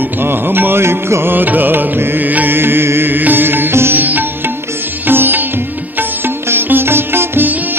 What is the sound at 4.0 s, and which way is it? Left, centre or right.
Music, right.